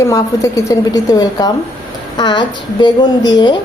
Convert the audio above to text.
Mahfuza kitchen বিডিতে welcome. আজ বেগুন দিয়ে